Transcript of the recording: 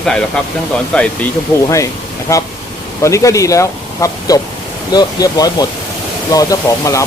ใส่หรอกครับช่างสอนใส่สีชมพูให้นะครับ ตอนนี้ก็ดีแล้วครับจบเรียบร้อยหมด รอเจ้าของมารับ